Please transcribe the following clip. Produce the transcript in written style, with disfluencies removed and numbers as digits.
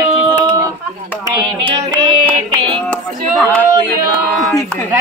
Many greetings to you.